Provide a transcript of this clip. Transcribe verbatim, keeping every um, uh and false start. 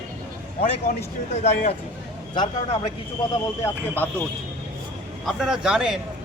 অনেক অনিশ্চয়তায় দাঁড়িয়ে আছি, যার কারণে আমরা কিছু কথা বলতে আজকে বাধ্য হচ্ছি। আপনারা জানেন।